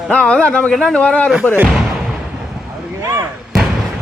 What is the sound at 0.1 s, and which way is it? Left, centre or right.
Speech, left.